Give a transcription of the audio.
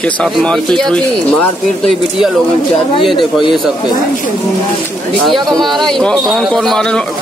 के साथ मारपीट हुई। मारपीट तो ये बिटिया लोगों ने चाहती है, देखो ये सब के बिटिया को मारा। कौन कौन मारे?